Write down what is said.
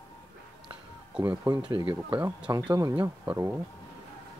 구매 포인트를 얘기해 볼까요? 장점은요, 바로